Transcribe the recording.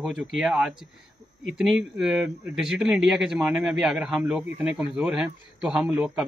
हो चुकी है। आज इतनी डिजिटल इंडिया के ज़माने में भी अगर हम लोग इतने कमज़ोर हैं तो हम लोग कभी।